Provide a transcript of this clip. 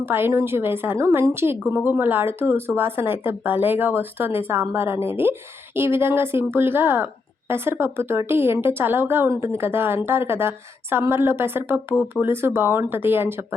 పైనుంచి వేశాను. మంచి గుమగుమలాడుతూ సువాసన అయితే భలేగా వస్తుంది సాంబార్ అనేది. ఈ విధంగా సింపుల్గా పెసరపప్పుతోటి, అంటే చలవగా ఉంటుంది కదా అంటారు కదా, సమ్మర్లో పెసరపప్పు పులుసు బాగుంటుంది అని చెప్పి.